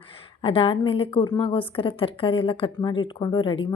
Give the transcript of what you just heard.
ಅದಾದಮೇಲೆ ಕುರ್ಮಾಗೋಸ್ಕರ ತರಕಾರಿ ಎಲ್ಲ ಕಟ್ ಮಾಡಿ ಇಟ್ಕೊಂಡು ರೆಡಿ.